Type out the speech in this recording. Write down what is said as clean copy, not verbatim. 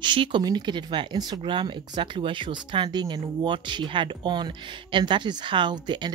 She communicated via Instagram exactly where she was standing and what she had on, and that is how they ended.